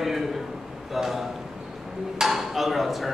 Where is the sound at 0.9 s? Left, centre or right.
Centre.